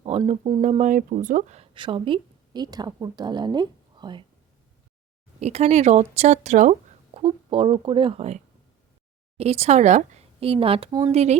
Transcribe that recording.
অন্নপূর্ণা মায়ের পুজো সবই এই ঠাকুর দালানে হয়। এখানে রথযাত্রাও খুব বড় করে হয়। এছাড়া এই নাট মন্দিরেই।